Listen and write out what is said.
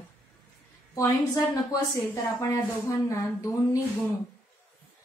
Point जर नको असेल तर आपण या दोघांना दोननी गुणू.